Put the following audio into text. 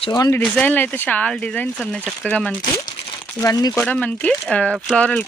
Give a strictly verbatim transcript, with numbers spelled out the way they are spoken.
చూడండి, డిజైన్లు అయితే చాలా డిజైన్స్ ఉన్నాయి చక్కగా మనకి. ఇవన్నీ కూడా మనకి ఫ్లోరల్.